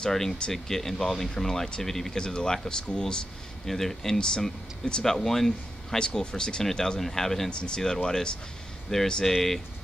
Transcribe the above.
Starting to get involved in criminal activity because of the lack of schools. You know, it's about one high school for 600,000 inhabitants in Ciudad Juarez. There's a